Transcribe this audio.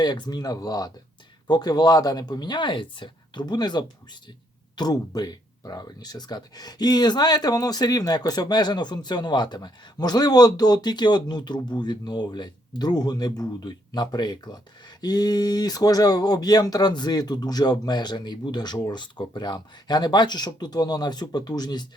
Як зміна влади. Поки влада не поміняється, трубу не запустять. Труби, правильніше сказати. І знаєте, воно все рівно якось обмежено функціонуватиме. Можливо, тільки одну трубу відновлять, другу не будуть, наприклад. І, схоже, об'єм транзиту дуже обмежений, буде жорстко прям. Я не бачу, щоб тут воно на всю потужність.